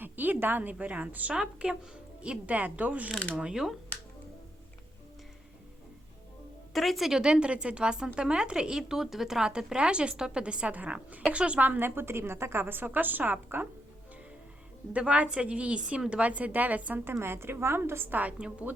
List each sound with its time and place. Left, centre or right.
0.0 s a woman's voice: right
3.3 s a woman's voice: centre
6.7 s a woman's voice: centre
7.2 s a woman's voice: centre; by 13.7 s right
14.9 s a woman's voice: right
17.1 s a woman's voice: right; by 18.5 s centre